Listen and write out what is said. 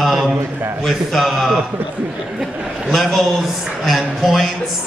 With levels and points.